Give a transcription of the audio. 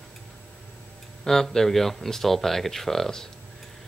Oh, there we go. Install package files.